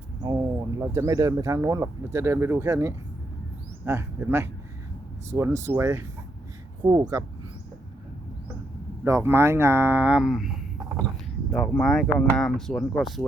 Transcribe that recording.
โอ้เราจะไม่เดินไปทางโน้นหรอก เราจะเดินไปดูแค่นี้ อ่ะ เห็นไหม สวนสวย คู่กับ ดอกไม้งาม ดอกไม้ก็งาม สวนก็สวย